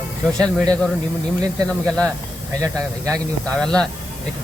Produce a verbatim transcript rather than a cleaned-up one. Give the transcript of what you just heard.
Social ಮೀಡಿಯಾದವರು ನಿಮ್ಮ ನಿಮ್ಲಿಂತ ನಮಗೆಲ್ಲ highlight ಆಗೋದು. ಹೀಗಾಗಿ ನೀವು ತಾವೆಲ್ಲ ಇದಕ್ಕೆ.